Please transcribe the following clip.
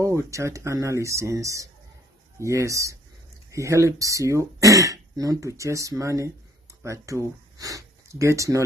Oh, chart analysis. Yes, he helps you not to chase money, but to get knowledge.